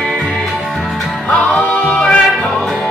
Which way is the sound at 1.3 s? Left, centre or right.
Left.